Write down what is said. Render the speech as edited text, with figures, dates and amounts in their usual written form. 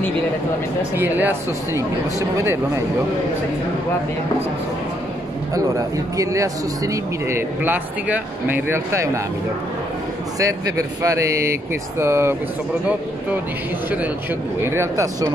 Letteralmente. PLA sostenibile, possiamo vederlo meglio? Sì, guardi. Allora, il PLA sostenibile è plastica, ma in realtà è un amido. Serve per fare questo prodotto di scissione del CO2. In realtà sono